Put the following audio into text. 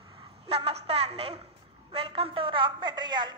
నమస్తే అండి, welcome to rock bed real.